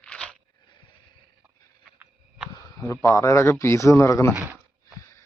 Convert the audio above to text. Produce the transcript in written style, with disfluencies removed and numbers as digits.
ഒരു പാറയുടെ ഒക്കെ പീസ് നടക്കുന്ന.